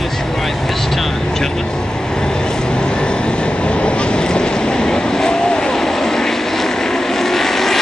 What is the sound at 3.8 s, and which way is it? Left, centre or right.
Vehicle, centre.